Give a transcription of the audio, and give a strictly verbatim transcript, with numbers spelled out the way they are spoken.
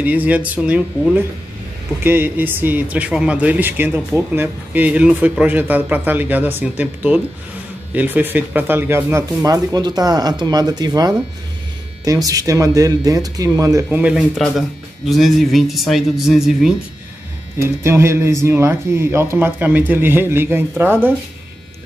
E adicionei um cooler, porque esse transformador ele esquenta um pouco, né? Porque ele não foi projetado para estar ligado assim o tempo todo. Ele foi feito para estar ligado na tomada, e quando tá a tomada ativada, tem um sistema dele dentro que manda, como ele é entrada duzentos e vinte e saída duzentos e vinte, ele tem um relézinho lá que automaticamente ele religa a entrada.